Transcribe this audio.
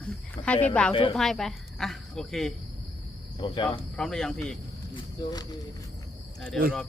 ให้พี่บ่าวทุบให้ไป อ่ะโอเค ผมใช่ไหม พร้อมหรือยังพี่อีกเดี๋ยวรอ